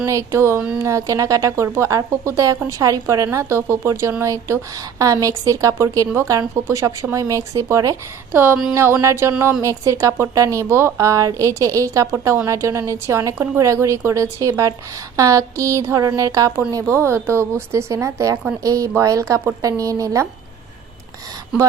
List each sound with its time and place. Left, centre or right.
0.0 s a woman's voice: right
8.3 s a woman's voice: right
16.9 s a woman's voice: right